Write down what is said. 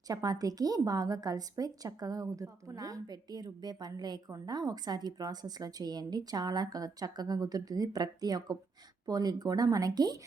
చపాతీకి బాగా కలిసిపోయి చక్కగా కుదురుతుంది. నానబెట్టి రుబ్బే పని లేకుండా ఒకసారి ఈ ప్రాసెస్లో చేయండి, చాలా చక్కగా కుదురుతుంది. ప్రతి ఒక్క పోలికి కూడా మనకి.